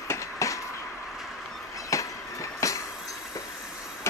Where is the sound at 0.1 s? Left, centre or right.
Left.